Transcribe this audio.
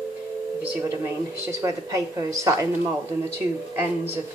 If you see what I mean. It's just where the paper is sat in the mould and the two ends of